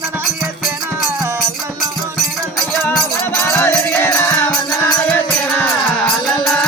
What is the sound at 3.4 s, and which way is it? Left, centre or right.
Music, left.